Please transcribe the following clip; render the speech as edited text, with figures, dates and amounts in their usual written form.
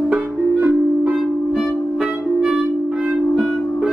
(no speech)